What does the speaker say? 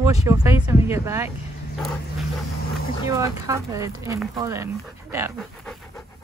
Wash your face when we get back, because you are covered in pollen. Head up.